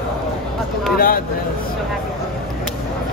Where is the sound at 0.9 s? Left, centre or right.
Left.